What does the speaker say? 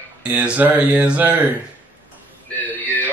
Yes, sir. Yes, sir. Yeah.